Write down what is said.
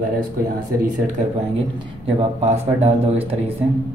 दोबारा इसको यहाँ से रीसेट कर पाएंगे। जब आप पासवर्ड डाल दोगे इस तरीके से।